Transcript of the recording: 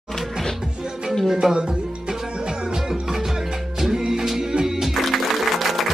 Ni babe.